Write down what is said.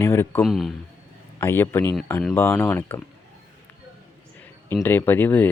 அனைவருக்கும் ஐயப்பனின் அன்பான வணக்கம். இன்றைய பதிவு.